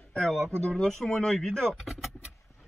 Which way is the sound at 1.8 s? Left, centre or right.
Centre.